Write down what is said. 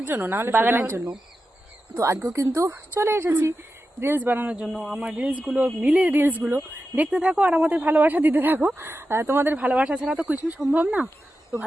জন্য, না হলে বাগানের জন্য। তো আজকেও কিন্তু চলে এসেছি রিলস বানানোর জন্য। আমার রিলসগুলো, মিলের রিলসগুলো দেখতে থাকো আর আমাদের ভালোবাসা দিতে থাকো। তোমাদের ভালোবাসা ছাড়া তো কিছুই সম্ভব না। তো।